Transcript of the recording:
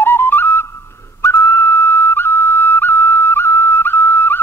(no speech)